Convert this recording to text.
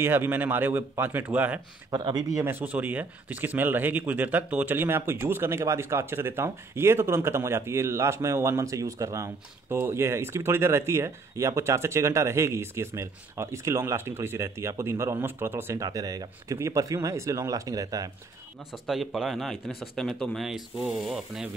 है, अभी मैंने मारे हुए 5 मिनट हुआ है, पर अभी भी ये महसूस हो रही है, तो इसकी स्मेल रहेगी कुछ देर तक। तो चलिए मैं आपको यूज़ करने के बाद इसका अच्छे से देता हूँ। ये तो तुरंत खत्म हो जाती है, लास्ट में 1 मंथ से यूज़ कर रहा हूँ। तो ये है, इसकी भी थोड़ी देर रहती है, ये आपको 4 से 6 घंटा रहेगी इसकी स्मेल, और इसकी लॉन्ग लास्टिंग थोड़ी सी रहती है, आपको दिन भर ऑलमोस्ट थोड़ा थोड़ा सेंट आते रहेगा, क्योंकि ये परफ्यूम है इसलिए लॉन्ग लास्टिंग रहता है। इतना सस्ता ये पड़ा है ना, इतने सस्ते में तो मैं इसको अपने।